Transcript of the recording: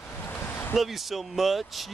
Love you so much.